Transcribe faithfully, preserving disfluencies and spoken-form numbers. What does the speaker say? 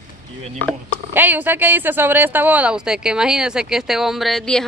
Aquí venimos. Ey, ¿usted qué dice sobre esta boda? Usted que imagínese que este hombre diez